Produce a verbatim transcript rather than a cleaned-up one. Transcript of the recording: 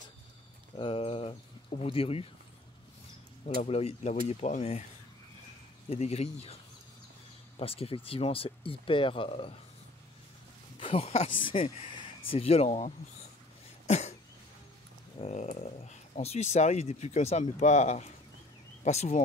euh, au bout des rues. Voilà, vous la, la voyez pas, mais il y a des grilles. Parce qu'effectivement, c'est hyper... Euh, c'est, c'est violent. Hein. Euh, en Suisse, ça arrive des pluies comme ça, mais pas, pas souvent.